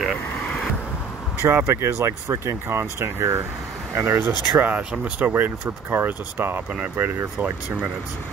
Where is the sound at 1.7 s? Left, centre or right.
Right.